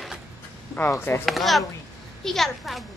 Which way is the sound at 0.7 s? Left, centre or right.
Left.